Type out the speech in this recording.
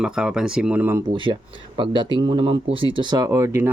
Makapansin mo naman po siya. Pagdating mo naman po dito sa ordinary.